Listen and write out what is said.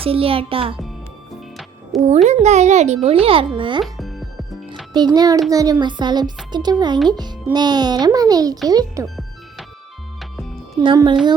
കേട്ടോ. ഊണെന്തായാലും അടിപൊളിയായിരുന്നു. പിന്നെ അവിടുന്ന് ഒരു മസാല ബിസ്ക്കറ്റ് വാങ്ങി നേരെ മനയിലേക്ക് വിട്ടു. നമ്മൾ.